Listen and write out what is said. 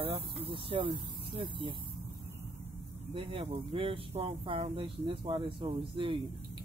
I'm just telling Cynthia, they have a very strong foundation. That's why they're so resilient.